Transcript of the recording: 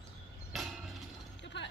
Good putt.